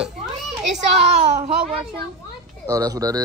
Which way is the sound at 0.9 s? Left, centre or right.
Centre.